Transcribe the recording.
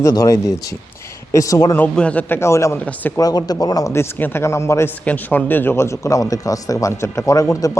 ধরাই দিয়েছি। এই সোফাটা 90,000 টাকা হলে আমাদের কাছ থেকে ক্রয় করতে পারবেন। আমাদের স্ক্রিনে থাকা নাম্বারে স্ক্রিনশট দিয়ে যোগাযোগ করে আমাদের কাছ থেকে ফার্নিচারটা ক্রয় করতে পারবেন।